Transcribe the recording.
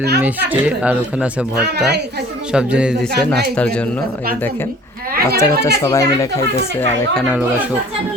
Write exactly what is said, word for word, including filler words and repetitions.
মিষ্টি, আর ওখানে আছে ভর্তা, সব জিনিস দিছে নাস্তার জন্য। এই যে দেখেন বাচ্চা কাচ্চা সবাই মিলে খাইতেছে। আর এখানে হলো।